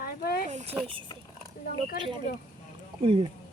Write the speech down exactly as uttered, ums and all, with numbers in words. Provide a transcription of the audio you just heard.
তারপরে লঙ্কার গুঁড়ো। করিবে।